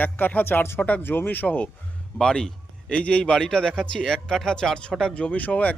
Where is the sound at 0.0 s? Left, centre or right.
Left.